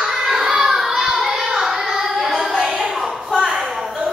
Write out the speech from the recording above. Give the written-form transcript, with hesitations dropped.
你们反应好快哦，都。